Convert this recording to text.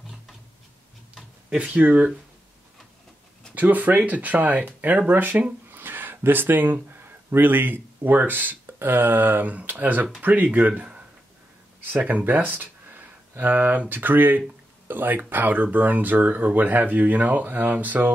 If you're too afraid to try airbrushing, this thing really works as a pretty good second best to create like powder burns or what have you, you know. So.